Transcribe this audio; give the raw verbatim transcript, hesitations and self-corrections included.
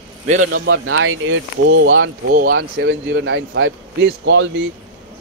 मेरो number nine eight four one four one seven zero nine five, please call me.